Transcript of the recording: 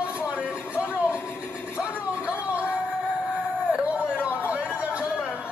Funny. Turn round, come on. What going on, ladies and gentlemen?